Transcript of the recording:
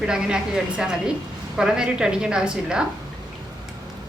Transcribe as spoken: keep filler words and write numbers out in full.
ഇവിടെ അങ്ങനെ ആക്കി അടിച്ചാൽ മതി. കുറേ നേരം ഇട്ട് അടിക്കേണ്ട ആവശ്യമില്ല.